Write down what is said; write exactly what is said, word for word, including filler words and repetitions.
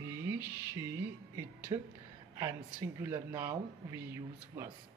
He, she, it and singular noun we use was.